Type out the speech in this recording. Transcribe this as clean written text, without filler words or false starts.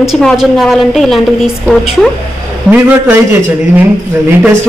మంచి మార్జిన్ కావాలంటే ఇలాంటివి తీసుకోవచ్చు. మీరు కూడా ట్రై చేయొచ్చండి. ఇది మేము లేటెస్ట్.